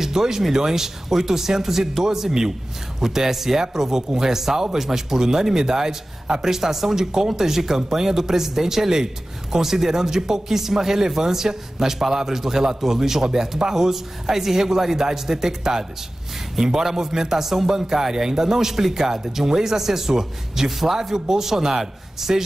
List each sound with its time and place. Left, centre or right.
0.0 s a man's voice: centre